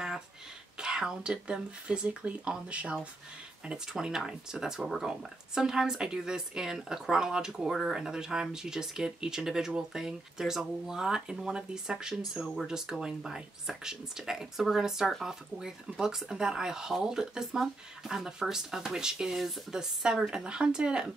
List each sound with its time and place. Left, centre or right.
0.7 s speech: centre
2.0 s speech: right
3.7 s speech: centre